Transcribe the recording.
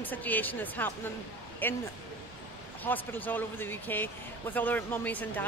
Situation is happening in hospitals all over the UK with other mummies and